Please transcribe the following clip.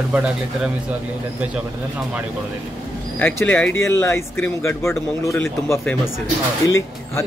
ಗಡ್ಬಡ್ ಆಗಲಿ, ತಿರಮಿಸು ಆಗಲಿ, ಲೆದ್ಬೆ ಚಾಕ್ಲೇಟ್ ಎಲ್ಲ ನಾವು ಮಾಡಿ ಕೊಡೋದು ಇಲ್ಲಿ. Actually ideal ice cream ಗಡ್ಬಡ್ ಮಂಗಳೂರಲ್ಲಿ ತುಂಬಾ ಫೇಮಸ್ ಇದೆ. ಇಲ್ಲಿ.